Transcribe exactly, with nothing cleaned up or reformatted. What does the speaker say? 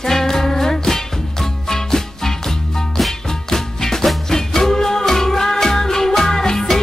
Time. But you fool around a while I see.